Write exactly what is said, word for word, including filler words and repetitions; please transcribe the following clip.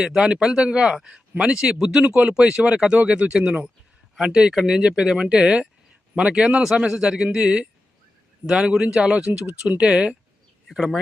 దాని ఫలితంగా మనిషి బుద్ధిని కోల్పోయి చివరికి అధోగతి చెందును. అంటే ఇక్కడ నేను చెప్పేది ఏమంటే, మనకేందన్నా సమస్య జరిగింది, దాని గురించి ఆలోచించి కూర్చుంటే ఇక్కడ.